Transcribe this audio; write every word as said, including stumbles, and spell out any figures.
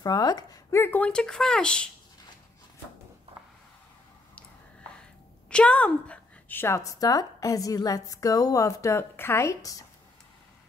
Frog. We're going to crash. Jump! Shouts Duck as he lets go of the kite.